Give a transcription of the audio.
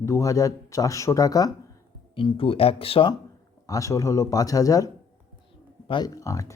2400 টাকা ইন্টু 100, আসল হলো 5000 বাই 8।